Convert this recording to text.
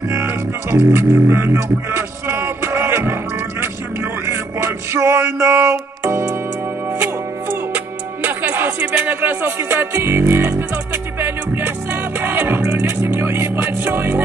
Я сказал, что тебя люблю, я собрал. Я люблю лишь семью и большой нал. Фу, фу, нахастил себя на кроссовки за 3 дня. Я сказал, что тебя люблю, я собрал. Я люблю лишь семью и большой.